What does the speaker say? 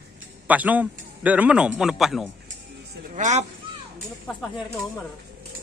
Pas, Nom. Dâ' remma, Nom? Mon pas, Nom. Rap. Mon pas, pas nyarè nomor.